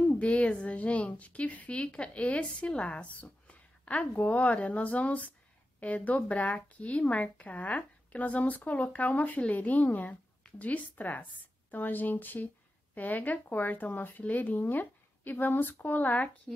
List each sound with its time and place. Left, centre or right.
0.2 s a woman's voice: left
16.5 s speech: centre